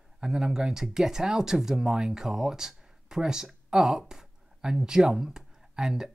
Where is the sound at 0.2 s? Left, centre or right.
Centre.